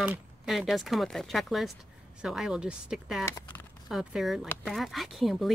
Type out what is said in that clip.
And it does come with a checklist, so I will just stick that up there like that. I can't believe